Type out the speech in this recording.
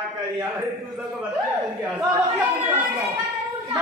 करी हमारे तू सब बतिया सुन के हंस। बतिया सुन के हंस।